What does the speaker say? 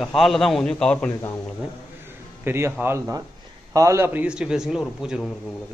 ஹாலில் தான் கொஞ்சம் கவர் பண்ணியிருக்காங்க உங்களுக்கு. பெரிய ஹால் தான். ஹால் அப்புறம் ஈஸ்ட் ஃபேஸிங்கில் ஒரு பூஜை ரூம் இருக்குது உங்களுக்கு.